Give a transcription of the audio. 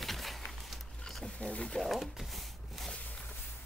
So here we go.